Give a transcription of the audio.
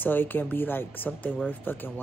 So it can be like something worth fucking watching.